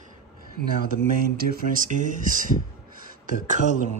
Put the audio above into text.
Now the main difference is the coloring.